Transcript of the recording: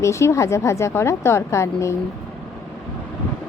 বেশি ভাজা ভাজা করার দরকার নেই।